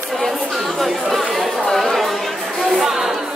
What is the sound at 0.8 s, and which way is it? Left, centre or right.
Speech, centre.